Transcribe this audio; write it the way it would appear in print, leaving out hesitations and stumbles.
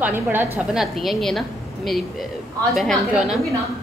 पानी बड़ा अच्छा बनाती हैं ये ना मेरी बहन जो है ना।